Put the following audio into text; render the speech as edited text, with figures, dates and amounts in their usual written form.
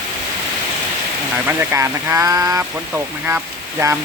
บรรยากาศนะครับฝนตกนะครับ ยาม